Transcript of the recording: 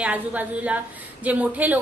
आजूबाजूला जे मोठे लोक.